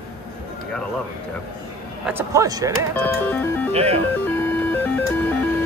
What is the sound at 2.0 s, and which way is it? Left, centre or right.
Speech, centre.